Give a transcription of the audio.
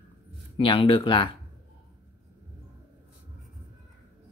Nhận được là.